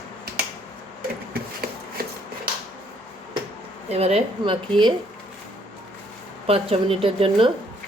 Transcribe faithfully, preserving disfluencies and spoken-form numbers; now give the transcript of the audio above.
এবারে মাখিয়ে পাঁচ ছ মিনিটের জন্য।